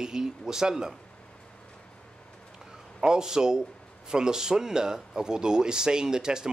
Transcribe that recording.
Wasallam. Also, from the sunnah of wudu is saying the testimony.